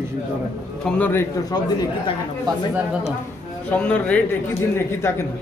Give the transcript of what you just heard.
স্বর্ণের রেট তো সব দিন একই থাকে না। 5000 কত? স্বর্ণের রেট একই দিন একই থাকে না।